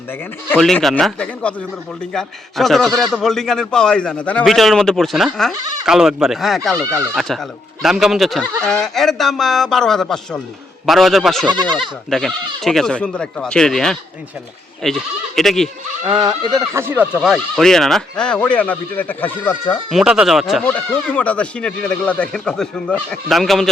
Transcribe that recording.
দেখেন। ফোল্ডিং কান না? দেখেন কত সুন্দর ফোল্ডিং কান। সচরাচর এত ফোল্ডিং কানের পাওয়াই যায় না, তাই না ভাই? বিটলের মধ্যে পড়ছে না? হ্যাঁ। কালো একবারে। হ্যাঁ, কালো কালো। আচ্ছা, কালো। দাম কেমন যাচ্ছেন? এর দাম 12,500 অনলি। 12,500। মেয়ে বাচ্চা। দেখেন, ঠিক আছে ভাই, সুন্দর একটা বাচ্চা। ছেড়ে দিই। হ্যাঁ, ইনশাল্লাহ। এই যে এটা কি? এটা একটা খাসির বাচ্চা ভাই। হরিয়ানা না? হ্যাঁ, হরিয়ানা বিটের একটা খাসির বাচ্চা। মোটা তাজা বাচ্চা। হ্যাঁ, মোটা, খুবই মোটা, তার সিনে টিনে দেখগুলা দেখেন কত সুন্দর। দাম কেমন?